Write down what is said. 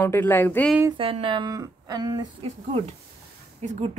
It like this, and it's good. It's good.